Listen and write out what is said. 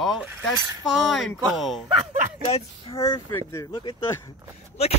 Oh, that's fine, Cole. That's perfect, dude. Look at the, look.